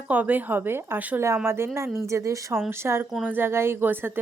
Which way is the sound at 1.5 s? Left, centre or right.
Right.